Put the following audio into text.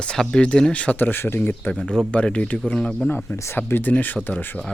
26 দিনে 1700 রিঙ্গিত পাবেন। রোববারে ডিউটি করুন লাগবে না, আপনার 26 দিনে 1700। আর